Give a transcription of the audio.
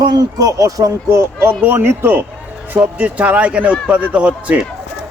অসংখ্য অসংখ্য অগণিত সবজি চারা এখানে উৎপাদিত হচ্ছে।